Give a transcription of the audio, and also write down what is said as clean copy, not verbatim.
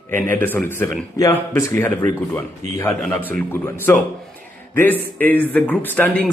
And Ederson with 7. Yeah, basically had a very good one. He had an absolute good one. So, this is the group standings.